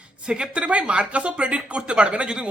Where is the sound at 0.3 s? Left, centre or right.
Right.